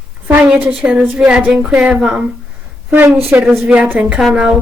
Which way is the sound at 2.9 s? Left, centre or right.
Right.